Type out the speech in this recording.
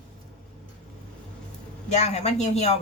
ย่างให้มันเหี่ยวๆ